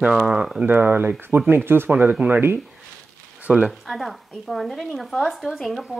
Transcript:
இந்த like Sputnik choose பண்ணுறதுக்கு முன்னாடி சொல்லு. அதான் இப்போ வந்துட்டு நீங்கள் ஃபர்ஸ்ட் டோஸ் எங்கே.